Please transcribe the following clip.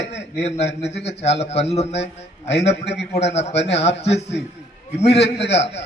నాకు నిజంగా చాలా పనులు ఉన్నాయి, అయినప్పటికీ కూడా నా పని ఆఫ్ చేసి ఇమీడియట్ గా.